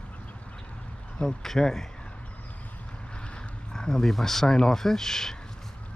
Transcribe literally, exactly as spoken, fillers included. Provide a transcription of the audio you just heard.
Okay. That'll be my sign off-ish.